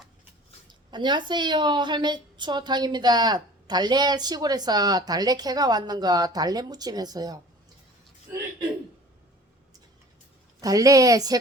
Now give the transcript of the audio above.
안녕하세요. 할매추어탕입니다. 달래 시골에서 달래 캐가 왔는 거 달래 무침했어요. 달래 세.